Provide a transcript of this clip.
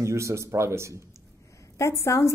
Users' privacy. That sounds